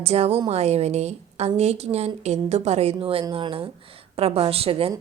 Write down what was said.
രാജാവുമായവനെ, അങ്ങേക്ക് ഞാൻ എന്തു പറയുന്നു എന്നാണ് പ്രഭാഷകൻ.